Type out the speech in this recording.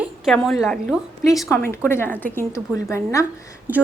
কেমন লাগলো please comment করে জানাতে কিন্তু ভুলবেন না।